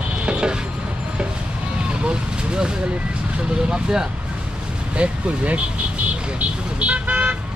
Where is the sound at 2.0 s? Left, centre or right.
Right.